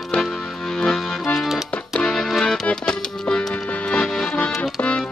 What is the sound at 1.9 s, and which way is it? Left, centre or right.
Music, centre.